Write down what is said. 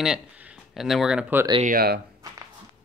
It, and then we're going to put a